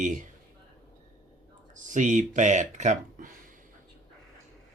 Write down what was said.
48 ครับ